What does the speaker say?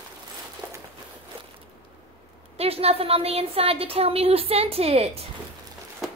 There's nothing on the inside to tell me who sent it.